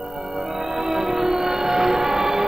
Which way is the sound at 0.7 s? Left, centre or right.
Centre.